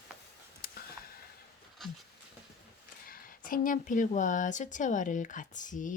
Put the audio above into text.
색연필과 수채화를 같이